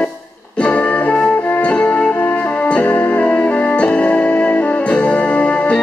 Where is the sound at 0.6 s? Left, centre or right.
Left.